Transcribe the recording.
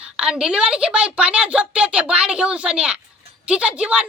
आणि डिलिव्हरीची बाई पाण्यात झोपते ते बाळ घेऊन सन्या, तिचं जीवन.